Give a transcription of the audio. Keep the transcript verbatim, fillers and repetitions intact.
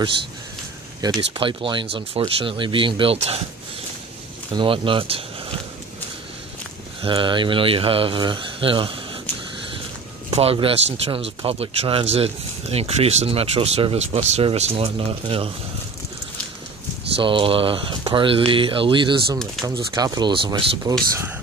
You got these pipelines, unfortunately, being built and whatnot. Uh, even though you have, uh, you know, progress in terms of public transit, increase in metro service, bus service, and whatnot, you know. It's all uh, part of the elitism that comes with capitalism, I suppose.